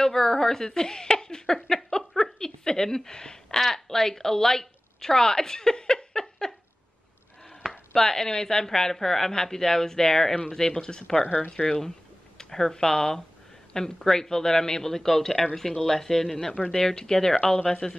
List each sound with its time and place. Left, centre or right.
0.0 s a woman's voice: centre
1.9 s a sound: left
3.5 s a woman's voice: centre
7.9 s a woman's voice: centre
12.4 s a woman's voice: centre